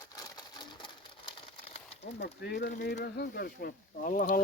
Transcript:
Oğlum bak zehirlenir mehirlensen karışmam. Allah Allah.